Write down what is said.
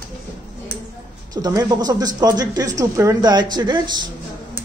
So the main purpose of this project is to prevent the accidents.